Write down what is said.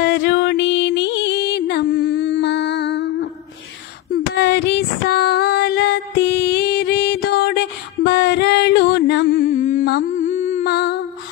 ಕರುಣಿ ನೀನಮ್ಮ. ಬರಿಸಾಲ ತೀರಿದೊಡೆ ಬರಳು ನಮ್ಮಮ್ಮ.